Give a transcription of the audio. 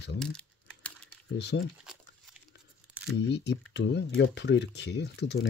그래서 이 잎도 옆으로 이렇게 뜯어내.